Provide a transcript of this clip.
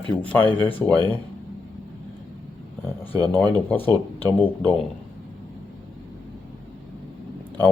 ผิวไฟสวยๆ เสือน้อยหลวงพ่อสุดจมูกโด่ง